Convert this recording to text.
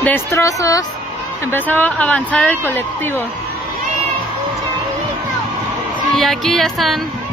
Destrozos, empezó a avanzar el colectivo. Y aquí ya están.